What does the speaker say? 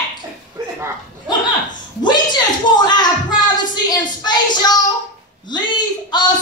We just want our privacy and space, y'all. Leave us.